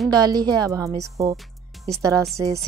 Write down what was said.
डाली है। अब हम इसको इस तरह से।